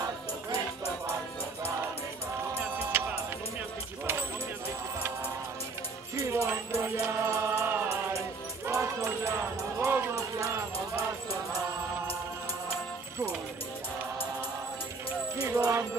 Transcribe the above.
Non mi anticipate, non mi anticipate, non mi anticipate. Ci vuoi imbrogliare, passo piano, poco piano, passo. Ci vuoi.